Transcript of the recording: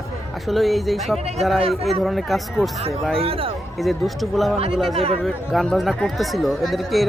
আসলে এই যে সব যারা এই ধরনের কাজ করছে বা এই যে দুষ্টু পোলাপানগুলা যেভাবে গান বাজনা করতেছিল, এদেরকে।